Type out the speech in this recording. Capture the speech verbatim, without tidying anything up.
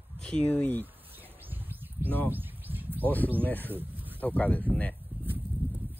キウイのオスメスとかですね。